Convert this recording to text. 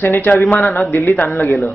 सेनेच्या विमानानं दिल्लीत आणलं गेलं.